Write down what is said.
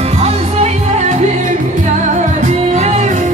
Zeynep'im yarim.